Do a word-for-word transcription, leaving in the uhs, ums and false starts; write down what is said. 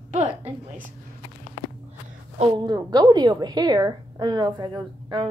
But anyways, old little goatie over here. I don't know if I goes. I don't.